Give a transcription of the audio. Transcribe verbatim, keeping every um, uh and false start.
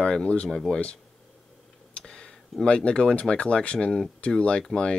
Sorry, I'm losing my voice. Might go into my collection and do like my